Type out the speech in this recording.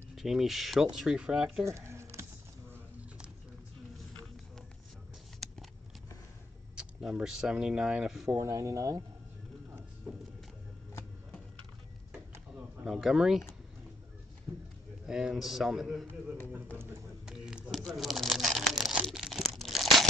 Jamie Schultz refractor. Number 79 of 499. Montgomery and Selman.